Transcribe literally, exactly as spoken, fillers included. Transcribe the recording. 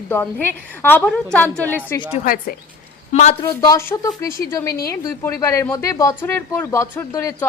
দ্বন্দ্বে আবারও চাঞ্চল্যের সৃষ্টি হয়েছে। মাত্র দশ শতক কৃষি জমি নিয়ে দুই পরিবারের মধ্যে বছরের পর বছর ধরে।